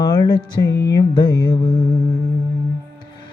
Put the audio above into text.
வாழச் செய்யும் தயவு.